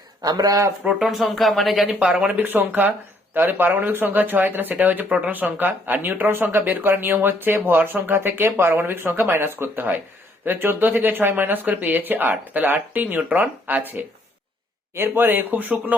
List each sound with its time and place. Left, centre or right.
0.2 s speech: right
1.0 s speech: centre
2.4 s speech: right